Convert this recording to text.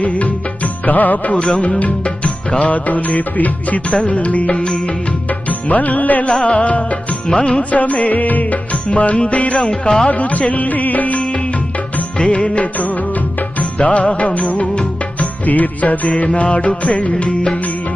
కాపురం కాదులే పిచ్చి తల్లి, మల్లెలా మంచమే మందిరం కాదు చెల్లి, తేనెతో దాహము తీర్చదే నాడు పెళ్ళి.